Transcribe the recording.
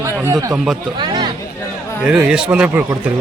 1.90. ಎಷ್ಟು ಬಂದರೆ ಕೊಡ್ತೀರಿ?